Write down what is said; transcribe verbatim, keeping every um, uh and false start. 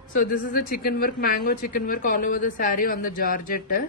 So this is the chikan work, mango chikan work all over the saree on the georgette.